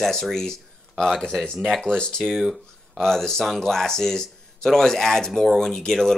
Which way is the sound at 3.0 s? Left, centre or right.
Centre.